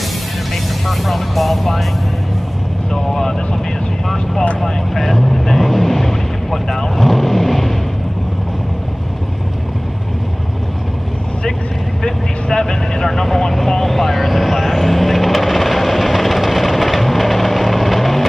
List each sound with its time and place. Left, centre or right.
0.8 s speech: centre
2.9 s vehicle: centre
4.6 s vehicle: centre
12.0 s vehicle: centre